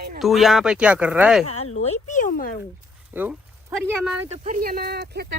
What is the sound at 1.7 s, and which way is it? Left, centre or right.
Speech, left.